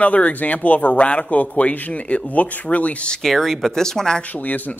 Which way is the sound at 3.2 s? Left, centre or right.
Centre.